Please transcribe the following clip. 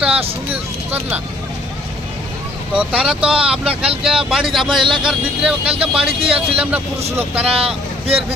শুনছেন না। তো তারা তো আমরা কালকে বাড়ি, আমার এলাকার ভিতরে কালকে বাড়িতেই আছিলাম না পুরুষ লোক, তারা বিয়ের।